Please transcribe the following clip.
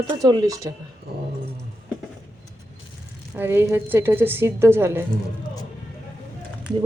তো 40 টাকা। আর এই হচ্ছে, এটা হচ্ছে সিদ্ধ চালের।